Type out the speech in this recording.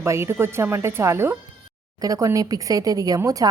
బయటకు వచ్చామంటే చాలు. ఇక్కడ కొన్ని పిక్స్ అయితే దిగాము.